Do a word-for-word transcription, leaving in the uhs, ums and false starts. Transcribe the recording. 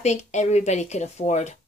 Think everybody could afford